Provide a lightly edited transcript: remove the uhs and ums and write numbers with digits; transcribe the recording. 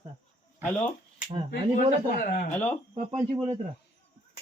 Hello. हा, आणि बोलत राहा. हॅलो. पप्पांशी बोलत राहा.